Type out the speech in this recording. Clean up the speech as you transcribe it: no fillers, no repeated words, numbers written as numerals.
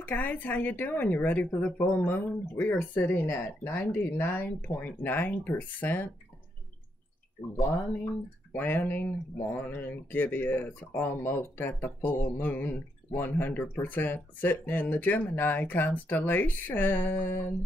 Guys, how you doing? You ready for the full moon? We are sitting at 99.9% waning, waning, waning. Gibeah is almost at the full moon, 100% sitting in the Gemini constellation.